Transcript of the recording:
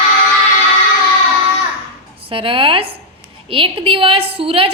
સરસ. એક દિવસ સૂરજ.